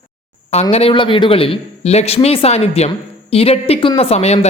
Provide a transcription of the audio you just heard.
അങ്ങനെയുള്ള വീടുകളിൽ ലക്ഷ്മി സാന്നിധ്യം ഇരട്ടിക്കുന്ന സമയം.